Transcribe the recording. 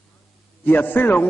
Die Erfüllung.